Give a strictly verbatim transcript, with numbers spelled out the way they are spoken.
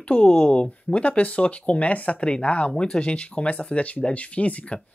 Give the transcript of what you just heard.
Muito, muita pessoa que começa a treinar, muita gente que começa a fazer atividade física,